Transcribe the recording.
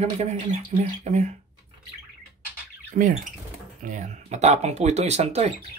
Come here, come here, come here, come here, come here. Come here. Ayan. Matapang po itong isang to eh.